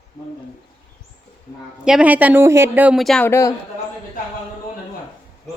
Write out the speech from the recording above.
มัน อย่าไปให้ตานูเฮ็ดเด้อหมู่เจ้าเด้อ แต่เราไม่ไปตั้งวางโน้นๆนะนวล